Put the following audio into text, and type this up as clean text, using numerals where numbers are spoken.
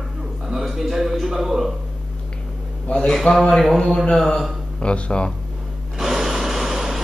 Stanno respingendoli giù dal muro. Guarda che qua non arriva uno con. Lo so.